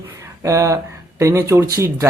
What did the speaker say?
ট্রেনে চড়ছি।